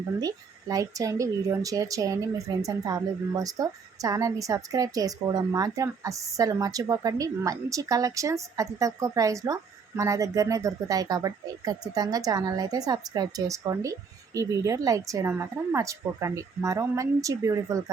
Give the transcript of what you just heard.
ఉంటుంది. లైక్ చేయండి, వీడియోని షేర్ చేయండి మీ friends and family మెంబర్స్తో. ఛానల్ని సబ్స్క్రైబ్ చేసుకోవడం మాత్రం అస్సలు మర్చిపోకండి. మంచి కలెక్షన్స్ అతి తక్కువ ప్రైస్లో మన దగ్గరనే దొరుకుతాయి కాబట్టి ఖచ్చితంగా ఛానల్ అయితే సబ్స్క్రైబ్ చేసుకోండి. ఈ వీడియోని లైక్ చేయడం మాత్రం మర్చిపోకండి. మరో మంచి బ్యూటిఫుల్.